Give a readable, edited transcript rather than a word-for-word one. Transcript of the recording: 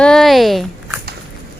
ย